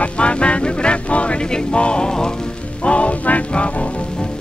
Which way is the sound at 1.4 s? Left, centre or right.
Left.